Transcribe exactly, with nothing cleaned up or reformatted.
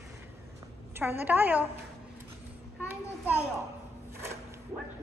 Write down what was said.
Turn the dial. Turn the dial.